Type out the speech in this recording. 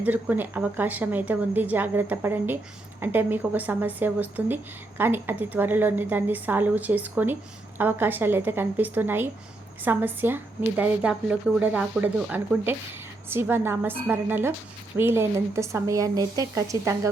ఎదుర్కొనే అవకాశం అయితే ఉంది. జాగ్రత్త పడండి. అంటే మీకు ఒక సమస్య వస్తుంది, కానీ అతి త్వరలోనే దాన్ని సాల్వ్ చేసుకొని అవకాశాలు అయితే కనిపిస్తున్నాయి. సమస్య మీ దరిదాపులోకి కూడా రాకూడదు అనుకుంటే శివనామస్మరణలో వీలైనంత సమయాన్ని అయితే ఖచ్చితంగా.